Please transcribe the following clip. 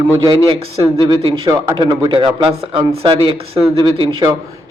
Muzaini exchange দেবে 398 টাকা plus Ansari exchange দেবে 300।